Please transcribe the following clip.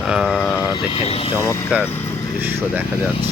দেখেন চমৎকার দৃশ্য দেখা যাচ্ছে।